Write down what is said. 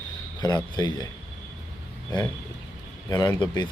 ખરાબ થઈ જાય. હે, ઘણાને તો.